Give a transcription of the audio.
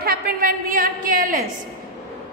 Happened when we are careless?